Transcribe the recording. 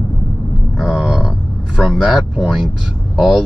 From that point all